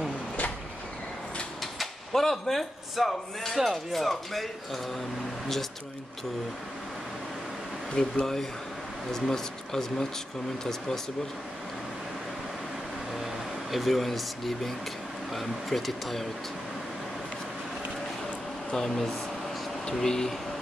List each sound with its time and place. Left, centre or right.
1.6 s speech: centre
7.9 s speech: centre
13.1 s speech: centre
18.7 s speech: centre